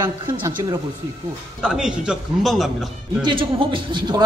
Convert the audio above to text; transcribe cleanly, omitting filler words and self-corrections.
큰 장점이라고 볼 수 있고 땀이 진짜 금방 납니다. 이제 조금 호흡이 좀 돌아.